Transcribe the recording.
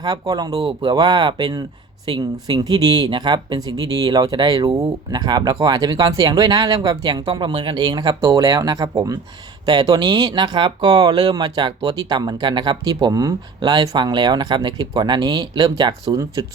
ครับก็ลองดูเผื่อว่าเป็นสิ่งที่ดีนะครับ เป็นสิ่งที่ดีเราจะได้รู้นะครับ แล้วก็อาจจะมีความเสี่ยงด้วยนะเรื่องความเสี่ยงต้องประเมินกันเองนะครับ โตแล้วนะครับผม แต่ตัวนี้นะครับก็เริ่มมาจากตัวที่ต่ำเหมือนกันนะครับ ที่ผมเล่าให้ฟังแล้วนะครับ ในคลิปก่อนหน้านี้เริ่มจาก